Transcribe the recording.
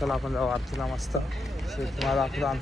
चला, आपण जाऊ आरतीला मस्त. So, तुम्हाला दाखवतो.